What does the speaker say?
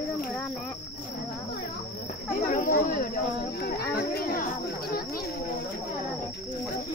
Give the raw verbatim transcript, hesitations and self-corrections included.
色のラメ。これは。これも青色のラメだからね。